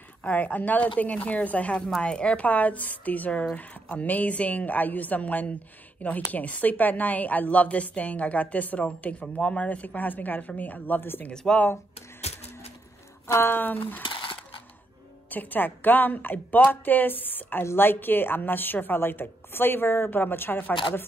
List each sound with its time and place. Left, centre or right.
0.2 s a woman's voice: left
11.0 s a woman's voice: left
11.4 s speech: centre
13.3 s a woman's voice: left
15.2 s a woman's voice: left